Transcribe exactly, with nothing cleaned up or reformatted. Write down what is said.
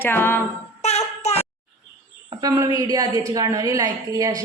അപ്പം നമ്മൾ വീഡിയോ ആദ്യമായിട്ട് കാണുന്നവർ ലൈക്ക് ചെയ്യുക.